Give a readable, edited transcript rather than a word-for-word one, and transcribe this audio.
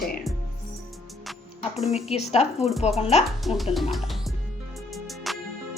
చేయండి. అప్పుడు మీకు ఈ స్టఫ్ ఊడిపోకుండా ఉంటుందన్నమాట.